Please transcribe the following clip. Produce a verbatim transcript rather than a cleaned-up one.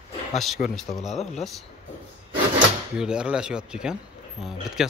Mana shu ko'rinishda bo'ladi, xullas. Bu yerda aralashib yotibdi ekan. Bitgan.